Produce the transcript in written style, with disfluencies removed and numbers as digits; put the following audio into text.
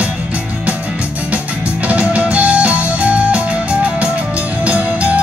(no speech)